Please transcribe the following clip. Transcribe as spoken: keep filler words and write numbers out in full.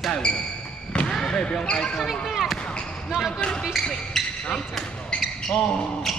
载我，我可以不用开车吗？ Coming back. No, I'm going to Fyshwick later. 哦。